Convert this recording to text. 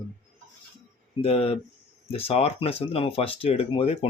இந்த ஷார்ப்னஸ் வந்து நம்ம ஃபஸ்ட்டு எடுக்கும்போதே.